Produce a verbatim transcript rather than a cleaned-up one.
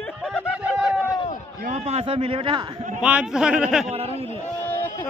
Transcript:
यहाँ पाँच सौ मिले बेटा, पाँच सौ रुपये।